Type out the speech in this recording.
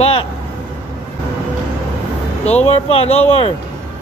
Ba. Lower pa, lower.